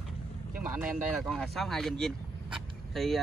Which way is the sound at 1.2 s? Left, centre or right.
Centre.